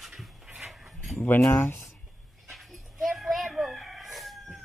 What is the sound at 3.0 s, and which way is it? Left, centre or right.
Chicken, centre.